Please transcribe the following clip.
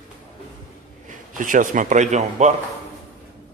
Сейчас мы пройдем в бар.